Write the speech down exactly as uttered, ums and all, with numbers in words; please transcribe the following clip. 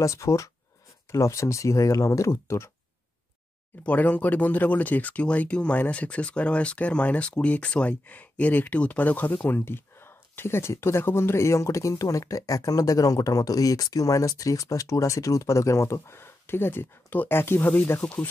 plus four। তাহলে option C হয়ে গেল আমাদের উত্তর। এর পরের অঙ্কটি বন্ধুরা বলেছে x cube y cube minus x square y square minus কুড়ি এক্স ওয়াই এর একটি উৎপাদক হবে কোনটি? ঠিক আছে, তো দেখো বন্ধুরা, এই অঙ্কটা কিন্তু অনেকটা একান্ন দাগের অঙ্কটার মতো, এই x cube minus three x plus two রাশিটির উৎপাদকের মতো। ঠিক আছে, তো একইভাবেই দেখো খুব।